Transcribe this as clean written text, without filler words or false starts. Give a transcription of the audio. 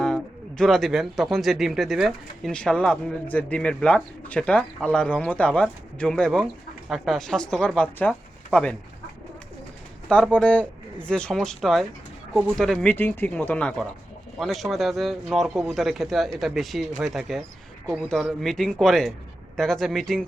জোড়া দিবেন, তখন যে ডিমটা দিবে ইনশাল্লাহ আপনার যে ডিমের ব্লাড সেটা আল্লাহর রহমতে আবার জমবে এবং একটা স্বাস্থ্যকর বাচ্চা পাবেন। তারপরে যে সমস্যাটা হয়, কবুতরের মিটিং ঠিক মতো না করা। অনেক সময় দেখা যায় নর কবুতরের ক্ষেত্রে এটা বেশি হয়ে থাকে, কবুতর মিটিং করে, দেখা যায় মিটিং।